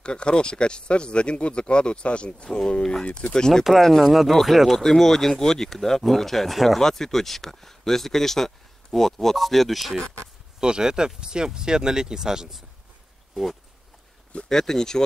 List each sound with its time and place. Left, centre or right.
0.0 s speech: left; by 9.9 s centre
10.6 s speech: centre
13.3 s speech: centre
14.5 s speech: centre